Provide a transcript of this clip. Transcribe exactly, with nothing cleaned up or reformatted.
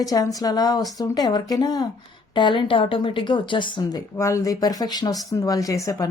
ఛాన్స్లు అలా వస్తుంటే ఎవరికైనా టాలెంట్ ఆటోమేటిక్గా వచ్చేస్తుంది, వాళ్ళది పర్ఫెక్షన్ వస్తుంది వాళ్ళు చేసే పని.